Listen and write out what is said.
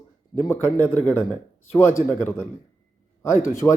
ನಿಮ್ಮ ಕಣ್ಣೆದುರುಗಡೆನೆ ಶಿವಾಜಿನಗರದಲ್ಲಿ ಆಯಿತು.